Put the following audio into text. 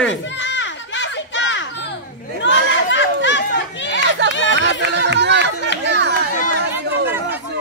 Jessica, no le hagas caso aquí.